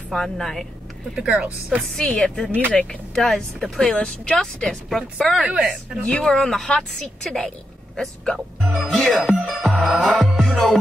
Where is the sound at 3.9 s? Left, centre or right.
Left.